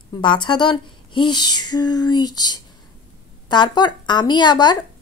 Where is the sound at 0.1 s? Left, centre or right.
Centre.